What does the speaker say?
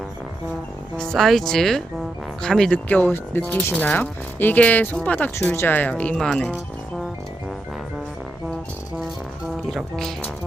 사이즈 감이 느끼시나요? 이게 손바닥 줄자예요. 이만해. 이렇게.